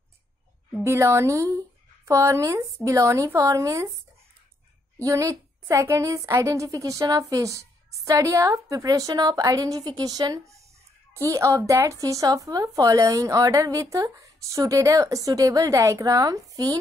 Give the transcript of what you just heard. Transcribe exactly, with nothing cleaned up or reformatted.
Beloniformes, Beloniformes. Unit second is identification of fish. Study of preparation of identification key of that fish of following order with suitable, suitable diagram, fin.